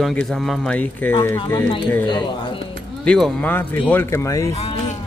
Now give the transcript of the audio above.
Quizás más maíz que digo, más frijol que maíz.